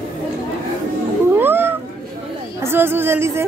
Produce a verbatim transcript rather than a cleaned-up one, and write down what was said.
हंसो हंसो जल्दी से।